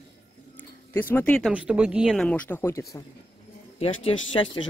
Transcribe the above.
Ты смотри, там с тобой гиена может охотиться. Я ж тебе счастье.